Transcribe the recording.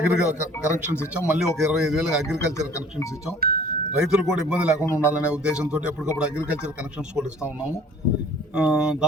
Connections ఇచ్చాం. మళ్ళీ ఒక 25,000 అగ్రికల్చర్ కనెక్షన్స్ ఇచ్చాం. రైతులు కూడా ఇబ్బంది లేకుండా ఉండాలనే ఉద్దేశంతో ఎప్పటికప్పుడు అగ్రికల్చర్ కనెక్షన్స్ కూడా ఇస్తూ ఉన్నాము.